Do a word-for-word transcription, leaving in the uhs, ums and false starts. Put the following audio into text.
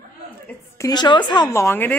Can you show us how long it is?